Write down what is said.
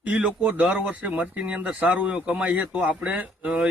એ લોકો દર વર્ષે મરચીની અંદર સારું એવું કમાય છે, તો આપણે.